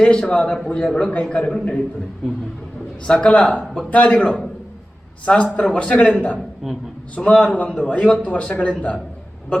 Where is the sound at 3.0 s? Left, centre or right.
Centre.